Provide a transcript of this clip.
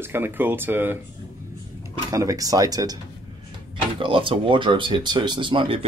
It's kind of cool to be kind of excited. We've got lots of wardrobes here too, so this might be a bit